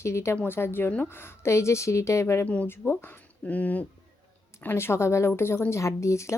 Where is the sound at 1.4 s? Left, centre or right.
Left.